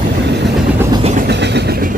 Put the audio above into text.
(no speech)